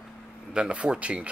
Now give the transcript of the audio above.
than the 14